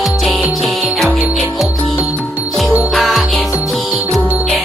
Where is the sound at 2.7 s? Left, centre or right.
Right.